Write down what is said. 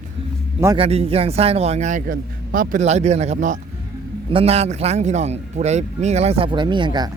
นอนกลางดินกลางทรายเนาะ ว่าง่ายเกินมาเป็นหลายเดือนแล้วครับเนาะ นานๆ ครั้งพี่น้อง ผู้ใดมีกำลังทรัพย์ ผู้ใดมีหยังกะ